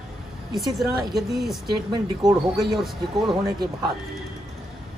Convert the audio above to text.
इसी तरह यदि स्टेटमेंट डिकोड हो गई और डिकोड होने के बाद।